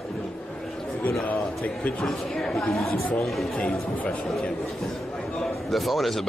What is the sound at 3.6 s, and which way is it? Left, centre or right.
Speech, centre.